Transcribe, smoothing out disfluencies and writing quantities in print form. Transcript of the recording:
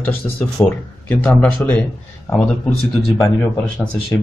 আসতেছে 4। কিন্তু আমরা আসলে আমাদের পরিচিত যে বাইনারি অপারেশন আছে সেই।